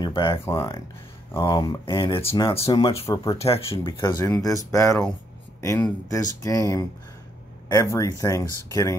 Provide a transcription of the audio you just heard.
Your back line. And it's not so much for protection, because in this battle, in this game, everything's getting